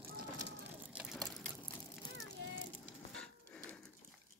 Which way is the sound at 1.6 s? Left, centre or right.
Centre.